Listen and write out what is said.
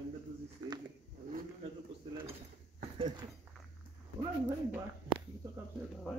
Ainda dos incêndios. Aí não resolve você levar. Vai, vai embaixo. Não tocar pra você lá, vai.